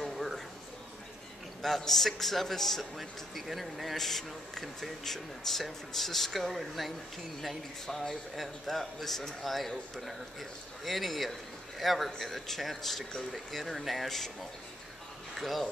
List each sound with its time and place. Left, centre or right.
0.0 s a sound: centre
1.6 s a man's voice: centre
15.3 s speech: centre